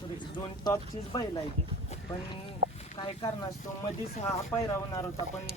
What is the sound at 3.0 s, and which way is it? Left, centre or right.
Speech, left.